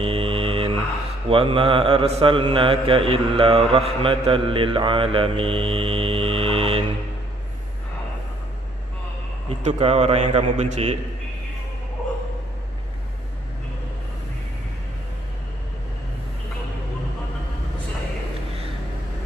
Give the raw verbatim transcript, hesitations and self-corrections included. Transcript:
Wa ma arsalnaka illa rahmatan lil alamin. Itukah orang yang kamu benci?